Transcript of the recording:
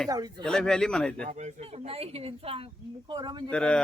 त्याला व्हॅली म्हणायचं. नाही, खोरं म्हणजे. तर.